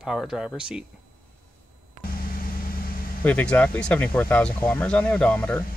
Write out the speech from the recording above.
Power driver seat. We have exactly 74,000 kilometers on the odometer.